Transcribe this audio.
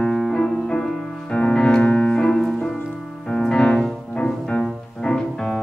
(no speech)